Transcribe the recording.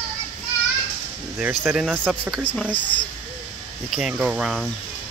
They're setting us up for Christmas. You can't go wrong.